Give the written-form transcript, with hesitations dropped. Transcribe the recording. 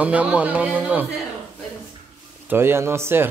No, mi amor, no, no, no. Todavía no sé.